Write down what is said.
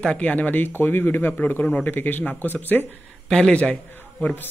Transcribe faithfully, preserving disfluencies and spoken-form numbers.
ताकि आने वाली कोई भी वीडियो मैं अपलोड करूँ नोटिफिकेशन आपको सबसे पहले जाए। और।